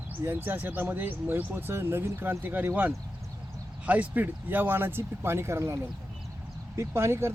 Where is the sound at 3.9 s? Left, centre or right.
Right.